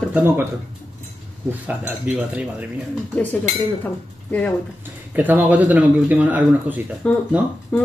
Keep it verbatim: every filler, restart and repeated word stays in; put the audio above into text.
Estamos a cuatro. Uf, digo a tres, madre mía. Yo sé, yo tres no estamos. Yo voy a vuelta. Que estamos a cuatro, tenemos que ultimar algunas cositas, Mm. ¿no? Mm.